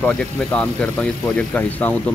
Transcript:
Project में काम करता हूँ, इस प्रोजेक्ट का हिस्सा हूँ, तो।